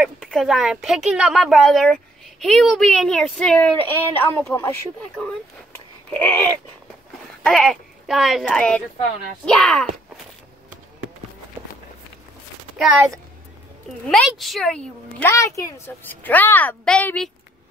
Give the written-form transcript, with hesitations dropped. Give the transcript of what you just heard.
Because I am picking up my brother. He will be in here soon, and I'm gonna put my shoe back on. Okay, guys, I did. Your phone, Ashley. Yeah. Guys, make sure you like and subscribe, baby.